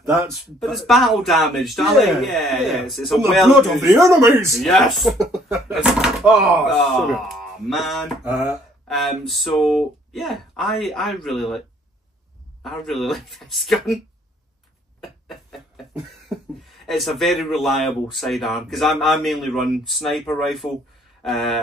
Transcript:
But it's battle damaged. I like, yeah. It's a well From the blood of the enemies. Yes. Oh, man. So yeah, I really like this gun. It's a very reliable sidearm because I mainly run sniper rifle.